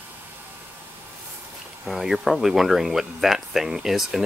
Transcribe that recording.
You're probably wondering what that thing is, and